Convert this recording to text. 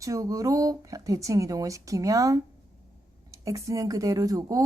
X축으로 대칭 이동을 시키면 X는 그대로 두고